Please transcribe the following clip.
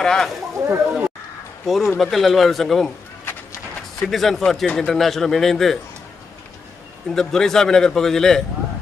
போரூர் மக்கள் நல்வாழ்வு சங்கமும் citizen for change இன்டர்நேஷனலும் இணைந்து இந்த துரைசாமி நகர் பகுதியிலே